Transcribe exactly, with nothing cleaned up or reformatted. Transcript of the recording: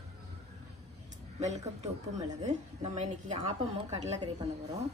Welcome to உப்பு மிளகு. நம்ம இன்றைக்கி ஆப்பமும் கடலைக்கறி பண்ண போகிறோம்.